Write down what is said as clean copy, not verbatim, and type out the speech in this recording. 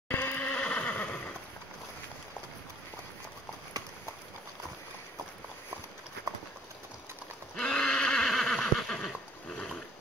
(no speech)